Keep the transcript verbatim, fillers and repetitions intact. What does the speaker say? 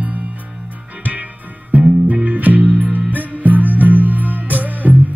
Midnight hour.